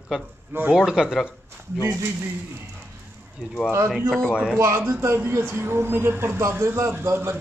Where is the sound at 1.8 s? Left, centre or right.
Right.